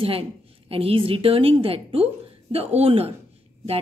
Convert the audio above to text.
Hand and he is returning that to the owner. That.